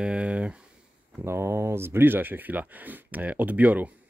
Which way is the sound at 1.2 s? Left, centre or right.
Right.